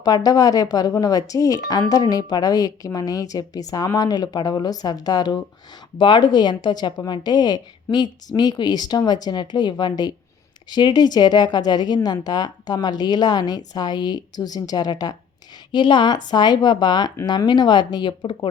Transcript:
పడ్డవారే పరుగున వచ్చి అందరినీ పడవ ఎక్కిమని చెప్పి సామాన్యులు పడవలు సర్దారు. బాడుగ ఎంతో చెప్పమంటే మీకు ఇష్టం వచ్చినట్లు ఇవ్వండి. షిరిడీ చేరాక జరిగిందంతా తమ లీలా అని సాయి సూచించారట. ఇలా సాయిబాబా నమ్మిన వారిని ఎప్పుడు కూడా.